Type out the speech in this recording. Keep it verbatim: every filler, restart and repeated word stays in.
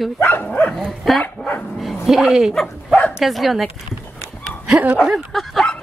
А? Эй, козленок.